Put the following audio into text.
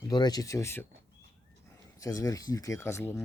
До речі, це ось це з верхівки, яка зломана.